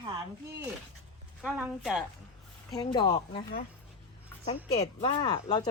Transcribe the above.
ถางที่ กำลังจะ แทงดอกนะคะ สังเกตว่าเราจะ